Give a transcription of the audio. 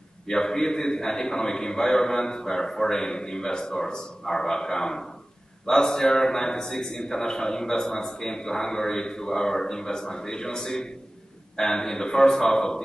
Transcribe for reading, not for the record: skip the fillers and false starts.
We have created an economic environment where foreign investors are welcome. Last year, 96 international investments came to Hungary through our investment agency, and in the first half of